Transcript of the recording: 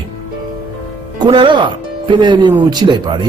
ကိုနန္ဒကပင်လယ်ပြင်ကိုကြည့်လိုက်ပါလေ။